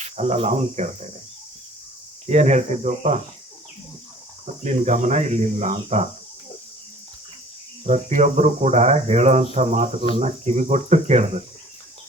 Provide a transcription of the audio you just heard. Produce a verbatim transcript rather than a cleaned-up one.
ಅಲ್ಲಲ್ಲ, ಅವನು ಕೇಳ್ತಾ ಇದೆ. ಏನು ಹೇಳ್ತಿದ್ದವಪ್ಪ? ಮತ್ತು ನಿನ್ನ ಗಮನ ಇಲ್ಲಿಲ್ಲ ಅಂತ. ಪ್ರತಿಯೊಬ್ಬರು ಕೂಡ ಹೇಳೋವಂಥ ಮಾತುಗಳನ್ನ ಕಿವಿಗೊಟ್ಟು ಕೇಳಬೇಕು.